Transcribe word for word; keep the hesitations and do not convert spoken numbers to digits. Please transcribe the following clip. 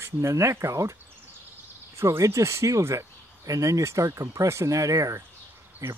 The neck out, so it just seals it, and then you start compressing that air. And if